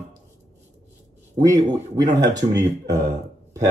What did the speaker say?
We don't have too many pets.